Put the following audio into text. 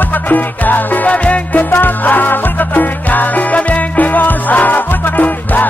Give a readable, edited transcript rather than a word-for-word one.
Tropical. Qué bien que toca, Acapulco Tropical. Qué bien que goza, Acapulco Tropical.